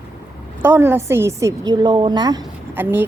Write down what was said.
ต้นละ40 ยูโรนะ อันนี้